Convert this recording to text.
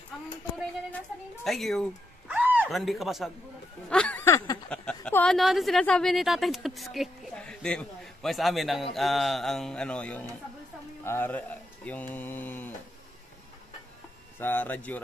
Ang tunay niya na nasa nino. Thank you. Randy Kabasag. Kung ano-ano sinasabi ni Tatay Tatsuki. Di, may sa amin ang ano yung sa radyo.